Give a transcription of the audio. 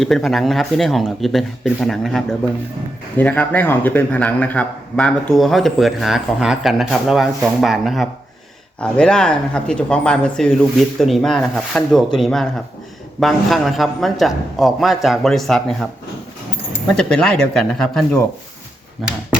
จะเป็นผนังนะครับที่ในห้องอะจะเป็นผนังนะครับเดี๋ยวเบิ้ง นี่นะครับในห้องจะเป็นผนังนะครับ บานประตูเขาจะเปิดหาเขาหากันนะครับ ระหว่างสองบานนะครับ เวลานะครับที่เจ้าของบ้านมาซื้อลูกบิดตัวนี้มานะครับขั้นโยกตัวนี้มานะครับ บางครั้งนะครับ มันจะออกมาจากบริษัทนะครับ มันจะเป็นไล่เดียวกันนะครับขั้นโยก นะฮะ